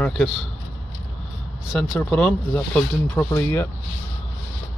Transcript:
Market sensor put on. Is that plugged in properly yet?